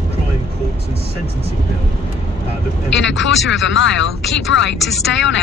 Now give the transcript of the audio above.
Crime Courts and Sentencing Bill. In a quarter of a mile, keep right to stay on.